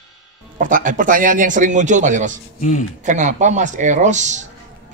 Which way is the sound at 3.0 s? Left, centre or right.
Right.